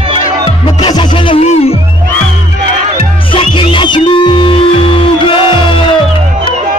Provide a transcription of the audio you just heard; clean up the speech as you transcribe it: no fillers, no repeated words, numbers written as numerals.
Makasa salawi. Sakin asluube.